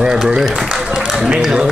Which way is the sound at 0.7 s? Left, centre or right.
Centre.